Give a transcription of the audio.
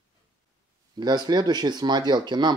Для следующей самоделки нам